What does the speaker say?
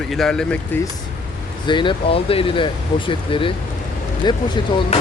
İlerlemekteyiz. Zeynep aldı eline poşetleri. Ne poşeti onlar?